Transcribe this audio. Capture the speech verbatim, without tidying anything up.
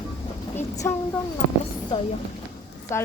이천 원 남았어요.